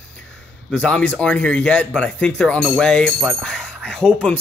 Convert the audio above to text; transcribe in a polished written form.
The zombies aren't here yet, but I think they're on the way. But I hope I'm